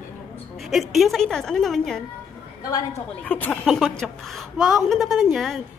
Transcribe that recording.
Eh, yung sa itaas, ano naman yan? Gawa ng chocolate. Wow, ang ganda pala niyan.